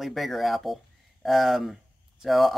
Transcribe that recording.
Bigger apple. So